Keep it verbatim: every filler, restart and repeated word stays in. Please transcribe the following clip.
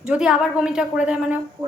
যদি আবার বমিটা করে দেয়, মানে ওর।